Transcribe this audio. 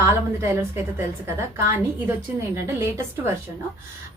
చాలా మంది టైలర్స్కి అయితే తెలుసు కదా. కానీ ఇది వచ్చింది ఏంటంటే లేటెస్ట్ వెర్షన్.